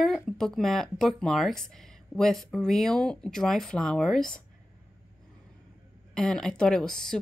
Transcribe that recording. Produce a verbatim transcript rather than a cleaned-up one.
Bookma- bookmarks with real dry flowers, and I thought it was super.